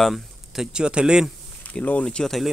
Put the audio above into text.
Chưa thấy lên, cái lô này chưa thấy lên.